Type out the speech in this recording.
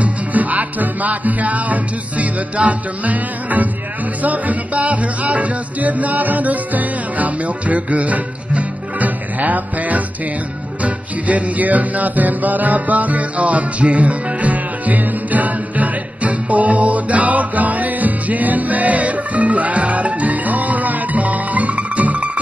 I took my cow to see the doctor man. Something about her I just did not understand. I milked her good at 10:30. She didn't give nothing but a bucket of gin. Gin done done it. Oh, doggone it, gin made a fool out of me. All right, boy.